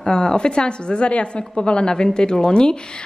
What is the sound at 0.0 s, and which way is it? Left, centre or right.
A woman's voice, centre.